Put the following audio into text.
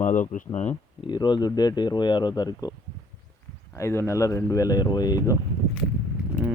మాధవకృష్ణ. ఈరోజు డేట్ 26వ తారీఖు 5వ నెల 2025.